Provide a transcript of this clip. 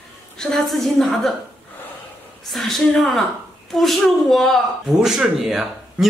是他自己拿的，洒身上了，不是我。不是你，你。